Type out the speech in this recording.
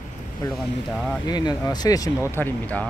올라갑니다. 여기는 서해시 로타리입니다.